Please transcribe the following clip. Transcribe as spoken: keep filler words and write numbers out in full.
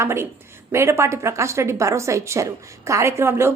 మేడపాటి ప్రకాష్ రెడ్డి భరోసా ఇచ్చారు. కార్యక్రమంలో.